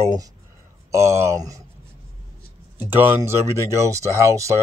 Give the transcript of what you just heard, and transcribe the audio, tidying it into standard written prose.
Guns, everything else, the house. Like